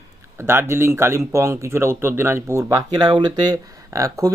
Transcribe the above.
দার্জিলিং, কালিম্পং, কিছুটা উত্তর দিনাজপুর, বাকি এলাকাগুলিতে খুবই।